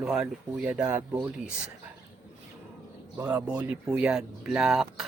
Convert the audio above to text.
Halo-halo po yan na mollies. Mga molly po yan, black,